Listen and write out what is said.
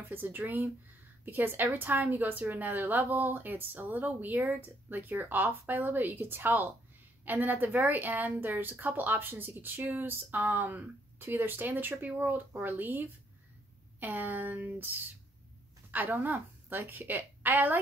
If it's a dream, because every time you go through another level, it's a little weird, like you're off by a little bit, you could tell. And then at the very end, there's a couple options you could choose to either stay in the trippy world or leave. And I don't know, like I like.